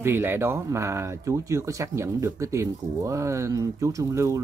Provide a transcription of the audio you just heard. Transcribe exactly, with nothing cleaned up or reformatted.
Vì lẽ đó mà chú chưa có xác nhận được cái tiền của chú Trung Lưu.